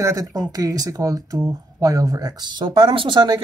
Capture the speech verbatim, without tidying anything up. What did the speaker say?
Natin itong k is equal to y over x. So, para mas masanay.